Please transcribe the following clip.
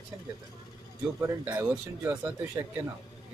Action घेता. जो पर्यंत डायवर्शन ज्यो आसा त्यो शक्य ना.